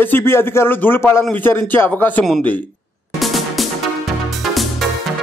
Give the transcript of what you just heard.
ACB అధికారులు ధూళిపాళ్లను విచారించే అవకాశం ఉంది.